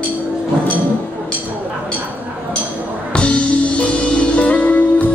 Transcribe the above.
(no speech)